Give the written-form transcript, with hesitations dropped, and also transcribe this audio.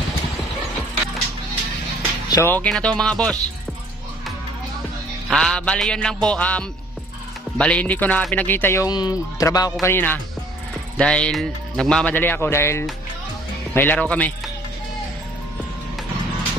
So okay na to mga boss. Bali yun lang po. Bali hindi ko na pinakita yung trabaho ko kanina dahil nagmamadali ako dahil may laro kami.